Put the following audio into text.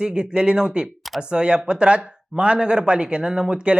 घेतलेली नव्हती, असं या पत्रात महानगरपालिकेनं नमूद केलंय.